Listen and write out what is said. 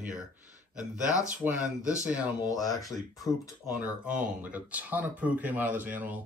Here. And that's when this animal actually pooped on her own. Like a ton of poo came out of this animal.